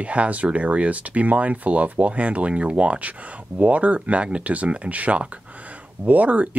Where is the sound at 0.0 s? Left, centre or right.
Right.